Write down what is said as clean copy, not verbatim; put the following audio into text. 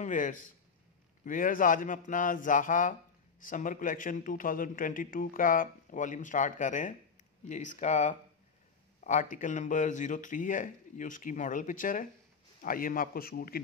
Wears आज हम अपना ज़ाहा समर कलेक्शन 2022 का वॉल्यूम स्टार्ट कर रहे हैं। ये इसका आर्टिकल नंबर 03 है, ये उसकी मॉडल पिक्चर है। आइए हम आपको सूट की।